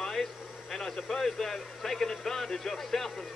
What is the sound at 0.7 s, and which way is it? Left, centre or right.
Speech, centre.